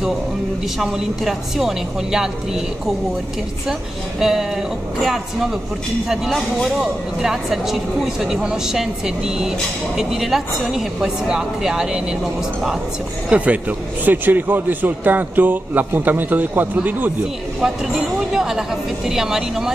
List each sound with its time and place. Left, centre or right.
0.7 s speech: centre
4.2 s a man's voice: centre
13.3 s a man's voice: centre
18.3 s speech: centre